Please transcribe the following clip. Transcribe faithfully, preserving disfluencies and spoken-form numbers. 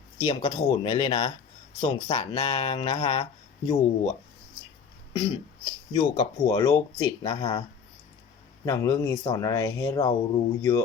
เตรียมกระโถนไว้เลยนะ สงสารนางนะคะ อยู่ อยู่กับผัวโรคจิตนะคะ หนังเรื่องนี้สอนอะไรให้เรารู้เยอะ